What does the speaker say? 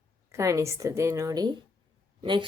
ಕಾಣಿಸ್ತದೆ ನೋಡಿ. ನೆಕ್ಸ್ಟ್.